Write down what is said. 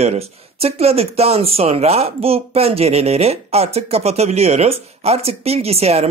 Tıkladıktan sonra bu pencereleri artık kapatabiliyoruz. Artık bilgisayarımız